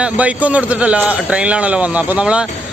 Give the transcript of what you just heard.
ബൈക്കൊന്നും എടുത്തിട്ടല്ല, ട്രെയിനിലാണല്ലോ വന്നത്. അപ്പോൾ നമ്മളെ